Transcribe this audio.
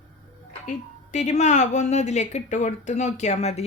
ഇത്തിരി മാവൊന്ന് അതിലേക്ക് ഇട്ട് കൊടുത്ത് നോക്കിയാൽ മതി.